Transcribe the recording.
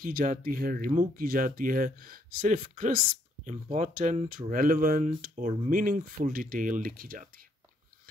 की जाती है, रिमूव की जाती है, सिर्फ crisp, important, relevant और मीनिंगफुल डिटेल लिखी जाती है।